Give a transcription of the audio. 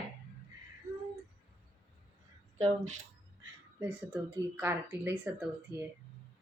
तर लई सतवती कार्टी, लई सतवतीये.